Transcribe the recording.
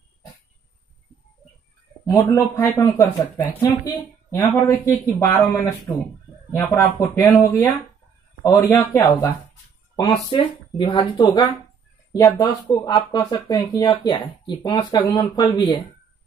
Modulo 5 हम कर सकते हैं, क्योंकि यहाँ पर देखिए कि 12 माइनस 2 यहाँ पर आपको 10 हो गया, और यह क्या होगा 5 से विभाजित होगा, या 10 को आप कह सकते हैं कि यह क्या है कि 5 का गुणनफल भी है।